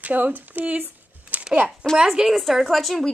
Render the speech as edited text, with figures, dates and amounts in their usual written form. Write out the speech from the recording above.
Don't, please. Oh, yeah, and when I was getting the starter collection, we